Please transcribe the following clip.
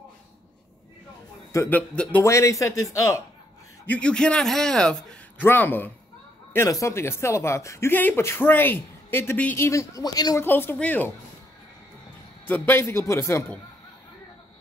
The way they set this up, you cannot have drama in something that's televised. You can't even portray it to be even anywhere close to real. To basically put it simple.